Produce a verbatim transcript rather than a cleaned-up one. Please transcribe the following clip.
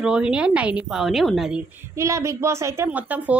Rohini and Nayani Pavani ఉన్నది. ఇలా big boss అయితే మొత్తం ఫోర్.